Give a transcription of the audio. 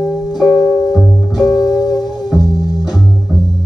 (no speech)